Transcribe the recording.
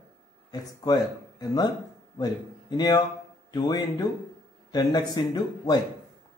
X square എന്ന് വരും. ഇനിയോ 2 into 10x into y.